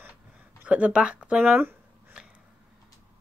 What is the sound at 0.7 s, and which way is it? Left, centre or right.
Speech, centre.